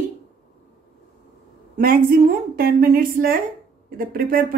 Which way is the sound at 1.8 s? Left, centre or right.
Right.